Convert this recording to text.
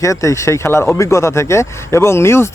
সেই খেলার অভিজ্ঞতা থেকে এবং নিউজ।